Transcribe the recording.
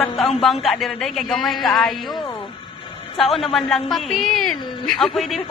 Sakto ang bangka dire day kay gamay kaayo. Sao naman lang ni. Papel. Ah, pwede.